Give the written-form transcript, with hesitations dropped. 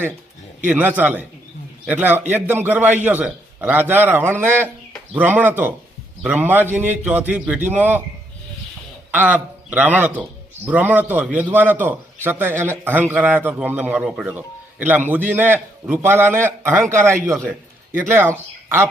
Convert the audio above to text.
એ ન ચાલે. એટલે એકદમ ગર્વ આવી ગયો છે. રાજા રાવણને બ્રાહ્મણ હતો, બ્રહ્માજીની ચોથી પેઢીમાં આ બ્રાહ્મણ હતો, બ્રાહ્મણ હતો, વેદવાન હતો, છતાં એને અહંકાર આવ્યો હતો, રામને મારવો પડ્યો હતો. એટલે આ મોદીને, રૂપાલાને અહંકાર આવી ગયો છે. એટલે આ.